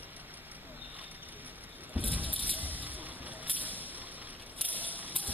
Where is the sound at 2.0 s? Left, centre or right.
Right.